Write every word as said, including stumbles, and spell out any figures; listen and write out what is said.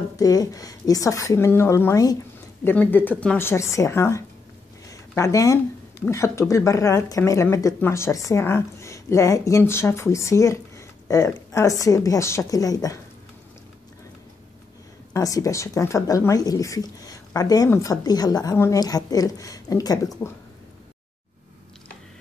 يصفي منه المي لمدة اثنعش ساعة. بعدين بنحطه بالبراد كمان لمدة اثنعش ساعة لينشف ويصير قاسي بهالشكل هيدا، قاسي بهالشكل، نفضل المي اللي فيه. بعدين بنفضيه هلا هون لحتى نكبكبه.